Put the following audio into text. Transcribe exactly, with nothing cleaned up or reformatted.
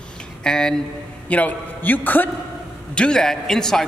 And, you know, you could do that inside.